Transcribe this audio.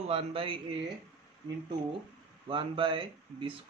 1 by a into 1 by b.